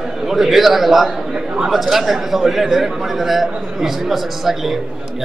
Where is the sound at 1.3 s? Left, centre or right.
Centre.